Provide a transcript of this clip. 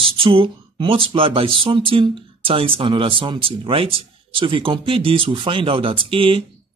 2 multiplied by something times another something, right? So if we compare this, we find out that A